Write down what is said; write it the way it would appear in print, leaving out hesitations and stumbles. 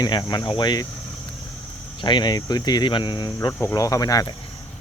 เนี่ยมันเอาไว้ ใช้ในพื้นที่ที่มันรถหกล้อเข้าไม่ได้แหละ